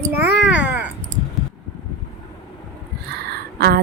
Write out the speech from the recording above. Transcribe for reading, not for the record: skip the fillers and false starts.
না। আর।